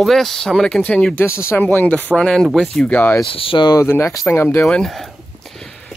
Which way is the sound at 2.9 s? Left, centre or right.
Left.